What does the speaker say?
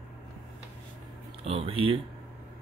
Over here.